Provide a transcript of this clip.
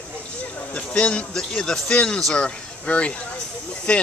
The fins are very thin.